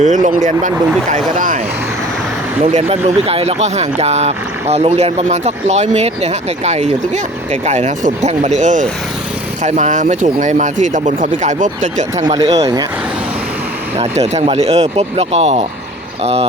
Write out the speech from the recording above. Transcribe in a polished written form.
รือโรงเรียนบ้านบึงพิไกรก็ได้ โรงเรียนบ้านบึงพิไกรแล้วก็ห่างจากโรงเรียนประมาณสัก100 เมตรเนี่ยฮะไกลๆอยู่ตรงเนี้ยไกลๆนะสุดแท่ง barrier ใครมาไม่ถูกไงมาที่ตำบลคลองพิไกรปุ๊บจะเจอแท่ง barrier อย่างเงี้ย นะเจอแท่ง barrier ปุ๊บแล้วก็